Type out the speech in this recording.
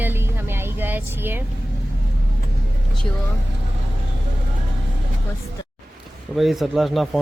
અમે આવી ગયા છીએ. જુઓ, મસ્ત. તો ભાઈ, સતલાસણા ફોન.